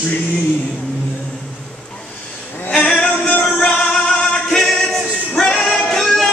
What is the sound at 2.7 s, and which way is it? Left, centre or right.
Music, left.